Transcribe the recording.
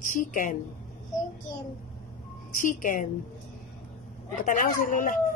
Chicken. Chicken. Chicken. Patanaw si Lola.